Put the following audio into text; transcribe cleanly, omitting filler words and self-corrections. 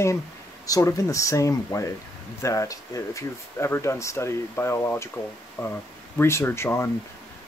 Sort of in the same way that if you've ever done study biological research on